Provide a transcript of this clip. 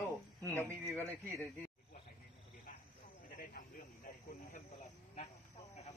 ยังมีบ้านเลขที่ที่ มันจะได้ทำเรื่องได้คุณท่านประหลัดนะครับ